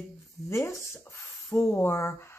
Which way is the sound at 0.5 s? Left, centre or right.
Left.